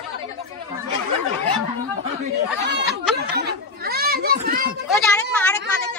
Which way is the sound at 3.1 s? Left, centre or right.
Right.